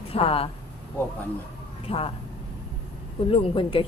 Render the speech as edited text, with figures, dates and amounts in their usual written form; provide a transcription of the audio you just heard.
ค่ะ ความฝันน่ะ ค่ะ คุณลุงเพิ่นก็